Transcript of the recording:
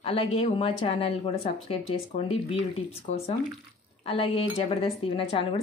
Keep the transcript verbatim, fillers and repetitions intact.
అలాగే ఉమా ఛానల్ కూడా సబ్స్క్రైబ్ చేసుకోండి బ్యూటీ టిప్స్ కోసం. అలాగే జబర్దస్త్ దీవెన ఛానల్ కూడా.